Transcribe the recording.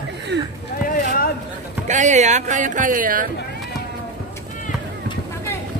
Kaya yan. Kaya yan, kaya yan.